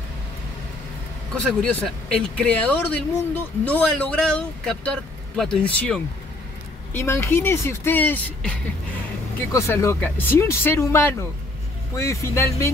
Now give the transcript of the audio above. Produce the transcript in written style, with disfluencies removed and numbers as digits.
Cosa curiosa, el creador del mundo no ha logrado captar tu atención. Imagínense ustedes, qué cosa loca, si un ser humano puede finalmente